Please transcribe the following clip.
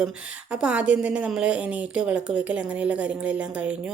അപ്പോൾ ആദ്യം തന്നെ നമ്മൾ എണീറ്റ് വിളക്ക് വെക്കൽ അങ്ങനെയുള്ള കാര്യങ്ങളെല്ലാം കഴിഞ്ഞു.